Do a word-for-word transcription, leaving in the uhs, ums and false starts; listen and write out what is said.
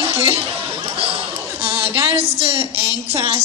Thank you. Uh, Girls Do and Crush.